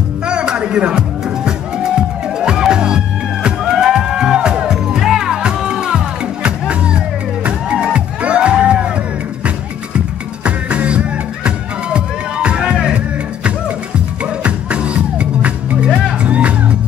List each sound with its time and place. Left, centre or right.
0.3 s music: centre
9.9 s music: right